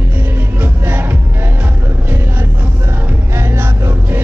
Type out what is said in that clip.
L'hélicoptère, elle a bloqué l'ascenseur, elle a bloqué.